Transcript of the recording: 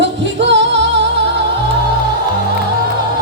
সখী গো।